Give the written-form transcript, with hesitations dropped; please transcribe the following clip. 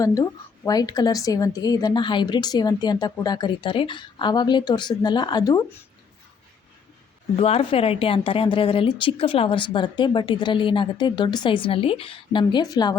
ಒಂದು white colour ಸೇವಂತಿಗೆ, ಇದನ್ನು ಹೈಬ್ರಿಡ್ ಸೇವಂತಿ ಅಂತ ಕೂಡ ಕರೀತಾರೆ. ಆವಾಗಲೇ ತೋರಿಸಿದ್ನಲ್ಲ, ಅದು ಡ್ವಾರ್ಫ್ ವೆರೈಟಿ ಅಂತಾರೆ. ಅಂದರೆ ಅದರಲ್ಲಿ ಚಿಕ್ಕ ಫ್ಲವರ್ಸ್ ಬರುತ್ತೆ, ಬಟ್ ಇದರಲ್ಲಿ ಏನಾಗುತ್ತೆ, ದೊಡ್ಡ ಸೈಜ್ನಲ್ಲಿ ನಮಗೆ ಫ್ಲವರ್.